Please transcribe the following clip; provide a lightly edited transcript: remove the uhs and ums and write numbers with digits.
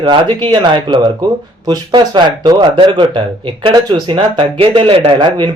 రాజకీయ నాయకుల వరకు పుష్ప స్వాగ్ తో అదరగొట్టారు. ఎక్కడ చూసినా తగ్గేదేలే డైలాగ్.